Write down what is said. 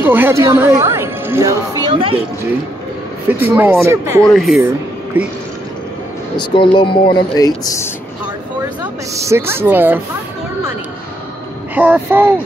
Go heavy on the 8. No field 8. G. 50 more on it. Quarter here. Pete. Let's go a little more on them eights. Hard four is open. 6 left. Hard four money. Hard four?